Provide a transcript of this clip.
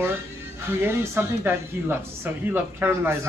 Creating something that he loves. So he loved caramelized.